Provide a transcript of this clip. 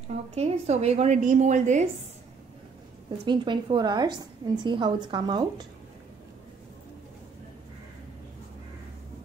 Okay, so we're going to demold this. It's been 24 hours and see how it's come out.